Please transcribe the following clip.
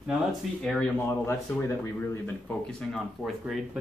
Now that's the area model. That's the way that we really have been focusing on fourth grade. But